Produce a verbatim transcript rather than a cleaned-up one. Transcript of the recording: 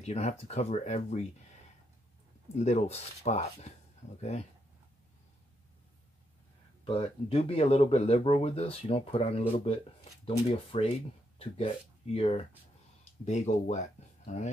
You don't have to cover every little spot, okay? But do be a little bit liberal with this. You don't put on a little bit. Don't be afraid to get your bagel wet, all right?